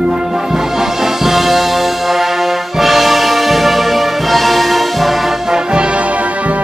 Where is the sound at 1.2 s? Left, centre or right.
Centre.